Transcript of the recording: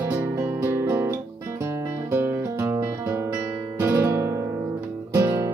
(no speech)